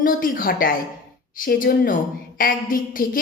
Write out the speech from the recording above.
উন্নতি ঘটায়। সেজন্য একদিক থেকে।